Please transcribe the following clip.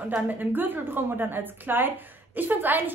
Und dann mit einem Gürtel drum und dann als Kleid. Ich finde es eigentlich